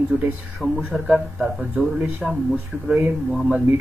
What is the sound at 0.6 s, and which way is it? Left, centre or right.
Speech, centre.